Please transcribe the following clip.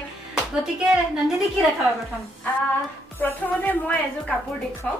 গতিকে নন্দিনী, কি দেখাবা প্ৰথম? প্ৰথমতে মই এযোৰ কাপোৰ দেখুৱাওঁ।